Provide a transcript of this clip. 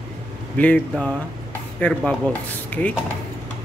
Bleed the air bubbles, okay?